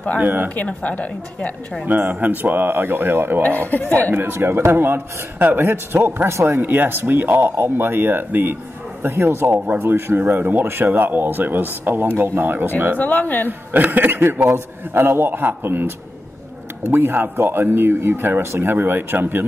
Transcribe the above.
But I'm lucky enough that I don't need to get trains. No, hence why I got here like, well, 5 minutes ago, but never mind. We're here to talk wrestling. Yes, we are on the heels of Revolutionary Road, and what a show that was. It was a long old night, wasn't it? It was a long one. It was, and a lot happened. We have got a new UK Wrestling Heavyweight Champion.